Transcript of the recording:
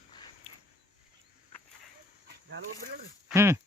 ಹ್ಞೂ.